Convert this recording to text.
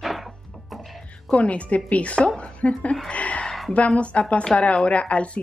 Con este piso. Vamos a pasar ahora al siguiente.